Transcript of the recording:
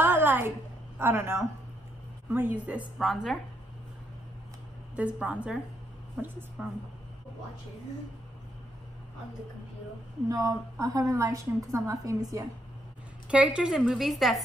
Like, I don't know. I'm gonna use this bronzer. This bronzer. What is this from? Watch it on the computer. No, I haven't live streamed because I'm not famous yet. Characters in movies that